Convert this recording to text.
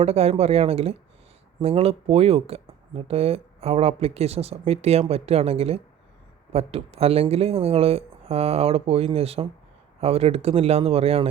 അവിടെ കാര്യം പറയുകയാണെങ്കിൽ നിങ്ങൾ പോയി നോക്കുക. എന്നിട്ട് അവിടെ ആപ്ലിക്കേഷൻ സബ്മിറ്റ് ചെയ്യാൻ പറ്റുകയാണെങ്കിൽ പറ്റും. അല്ലെങ്കിൽ നിങ്ങൾ അവിടെ പോയതിന് ശേഷം അവരെടുക്കുന്നില്ല എന്ന് പറയുകയാണെങ്കിൽ.